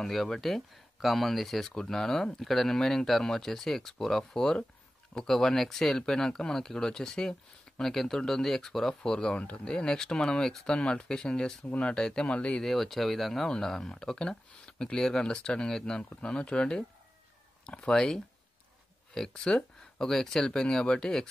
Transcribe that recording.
ఉంది కాబట్టి కామన్ తీసేసుకుంటున్నాను. ఇక్కడ రిమైనింగ్ టర్మ్ వచ్చేసి X power of 4. ఒక 1 ఎక్స్ వెళ్ళిపోయినాక మనకి ఇక్కడ వచ్చేసి మనకి ఎంత ఉంటుంది, X power of 4గా ఉంటుంది. నెక్స్ట్ మనం ఎక్స్తో మల్టిప్లికేషన్ చేసుకున్నట్టయితే మళ్ళీ ఇదే వచ్చే విధంగా ఉండాలన్నమాట. ఓకేనా, మీకు క్లియర్గా అండర్స్టాండింగ్ అవుతుంది అనుకుంటున్నాను. చూడండి, 5x ఒక ఎక్స్ వెళ్ళిపోయింది కాబట్టి ఎక్స్.